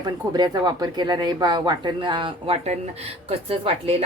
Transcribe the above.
पण खोबऱ्याचा वापर केला नाही, वाटण कच्चंच वाटलेलं.